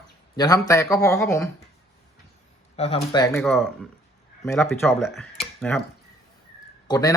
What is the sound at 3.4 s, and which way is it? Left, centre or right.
Speech, centre.